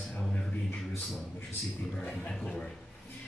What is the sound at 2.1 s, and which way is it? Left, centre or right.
Speech, centre.